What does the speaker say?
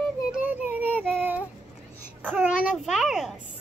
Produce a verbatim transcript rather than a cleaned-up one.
Coronavirus.